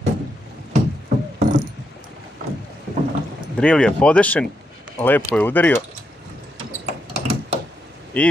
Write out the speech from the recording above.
Dril je podešen, lepo je udario. I